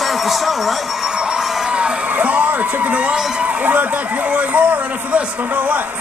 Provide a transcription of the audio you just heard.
The show, right? Car, a trip to New Orleans. We'll be right back to give away more right after this. Don't go away.